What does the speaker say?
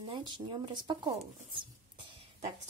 Начнем распаковывать. Так,